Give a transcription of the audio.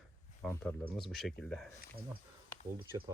Mantarlarımız bu şekilde. Ama oldukça